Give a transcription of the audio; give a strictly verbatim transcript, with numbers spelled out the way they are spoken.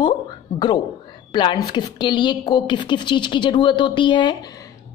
Grow. Plants किसके लिए को किस किस चीज की जरूरत होती है?